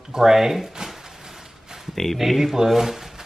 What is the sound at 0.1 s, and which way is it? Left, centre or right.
Speech, centre.